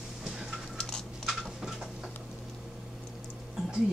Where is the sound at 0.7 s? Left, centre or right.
Centre.